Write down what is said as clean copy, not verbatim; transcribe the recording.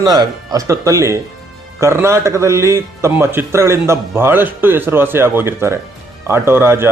ಅಷ್ಟೊತ್ತಲ್ಲಿ ಕರ್ನಾಟಕದಲ್ಲಿ ತಮ್ಮ ಚಿತ್ರಗಳಿಂದ ಬಹಳಷ್ಟು ಹೆಸರುವಾಸಿಯಾಗೋಗಿರ್ತಾರೆ. ಆಟೋ ರಾಜ.